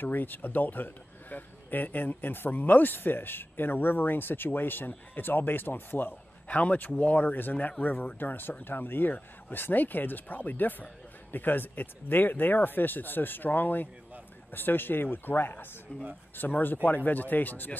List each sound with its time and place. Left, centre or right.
0.0 s speech: left